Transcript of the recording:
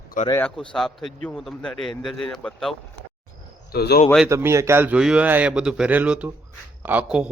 ઘરે આખું સાફ થઈ ગયું. હું તમને અંદર જઈને બતાવું. તો જો ભાઈ, તમે અહીંયા કાલ જોયું હોય, અહીંયા બધું ભરેલું હતું આખો.